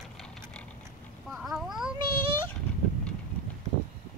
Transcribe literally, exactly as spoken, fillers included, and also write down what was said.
Follow me.